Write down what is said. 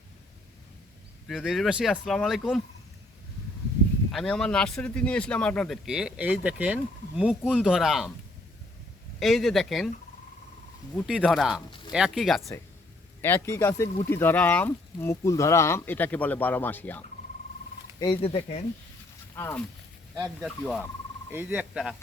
প্রিয় দেশবাসী, আসসালামু আলাইকুম। আমি আমার নার্সারিতে নিয়ে এসলাম আপনাদেরকে। এই দেখেন মুকুল ধরা আম, এই যে দেখেন গুটি ধরা আম, একই গাছে গুটি ধরা আম, মুকুল ধরা আম, এটাকে বলে বারোমাসি আম। এই যে দেখেন আম, এক জাতীয় আম। এই যে একটা।